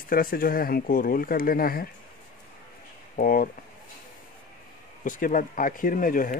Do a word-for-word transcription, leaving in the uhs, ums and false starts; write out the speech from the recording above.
इस तरह से जो है हमको रोल कर लेना है और उसके बाद आखिर में जो है।